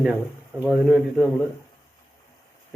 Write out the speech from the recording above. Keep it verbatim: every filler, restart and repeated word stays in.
തന്നെയാണ്. അപ്പോൾ അതിന് വേണ്ടിയിട്ട് നമ്മൾ.